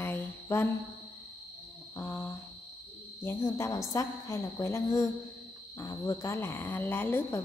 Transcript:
Vân, giáng hương tam bảo sắc hay là quế lan hương, vừa có lá lướt và.